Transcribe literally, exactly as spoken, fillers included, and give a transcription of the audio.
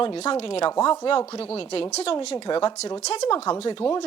유산균이라고 하고요. 그리고 이제 인체적용심 결과치로 체지방 감소에 도움을